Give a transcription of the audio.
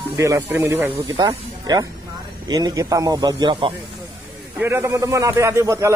Di live streaming di Facebook kita ya. Ini kita mau bagi rokok. Yaudah teman-teman, hati-hati buat kalian.